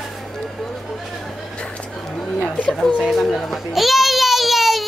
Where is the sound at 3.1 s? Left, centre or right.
Centre.